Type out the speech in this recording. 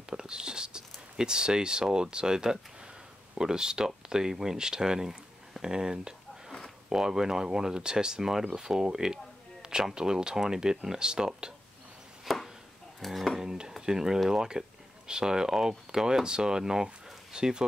But it's seized solid, so that would have stopped the winch turning. And why, when I wanted to test the motor before, it jumped a little tiny bit and it stopped, and didn't really like it. So I'll go outside and I'll see if I